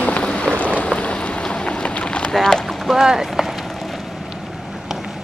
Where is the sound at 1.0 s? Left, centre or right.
Left.